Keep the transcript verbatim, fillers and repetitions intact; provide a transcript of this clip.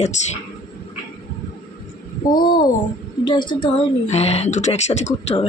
যাচ্ছে। ও, দুটো একসাথে হয়নি। হ্যাঁ, দুটো একসাথে করতে হবে।